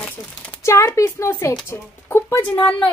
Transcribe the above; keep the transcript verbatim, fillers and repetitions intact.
છે. ચાર પીસનો સેટ છે, ખૂબ જ નાનો.